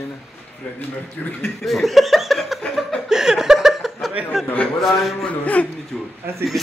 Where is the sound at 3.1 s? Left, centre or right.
Centre.